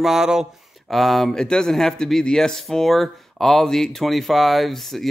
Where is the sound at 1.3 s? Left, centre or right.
Centre.